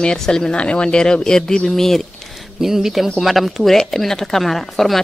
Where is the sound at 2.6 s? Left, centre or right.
Centre.